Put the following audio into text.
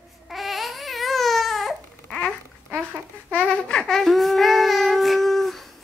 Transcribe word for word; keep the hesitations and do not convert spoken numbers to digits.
Mm.